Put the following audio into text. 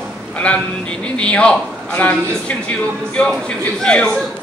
啊，咱21年吼，啊，咱庆寿无疆，寿庆寿。